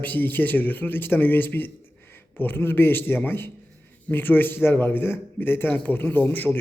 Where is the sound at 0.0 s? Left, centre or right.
Left.